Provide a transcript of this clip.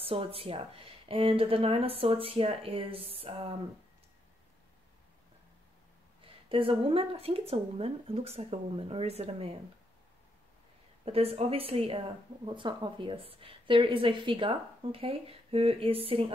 Swords here. And the Nine of Swords here is, there's a woman, I think it's a woman, it looks like a woman, or is it a man? But there's obviously, well, it's not obvious. There is a figure, okay, who is sitting